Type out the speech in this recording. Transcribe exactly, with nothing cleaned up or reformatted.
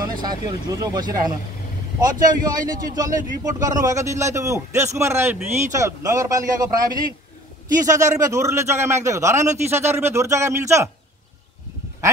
साथीहरू जो जो बसिरहनु अझ यो अहिले चाहिँ जसले रिपोर्ट गर्नुभएको दिदीलाई त देशकुमार राई यहीँ छ नगरपालिकाको प्राविधिक, तिस हजार रुपियाँ धुरले जग्गा माग्दैको, धरानमा तिस हजार रुपियाँ धुर जग्गा मिल्छ?